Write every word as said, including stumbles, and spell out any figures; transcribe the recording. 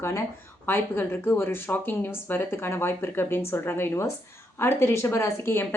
வாய்ப்புகள் இருக்குது. ஒரு ஷாக்கிங் நியூஸ் வரதுக்கான வாய்ப்பு இருக்குது அப்படின்னு சொல்கிறாங்க யூனிவர்ஸ். அடுத்து ரிஷபராசிக்கு.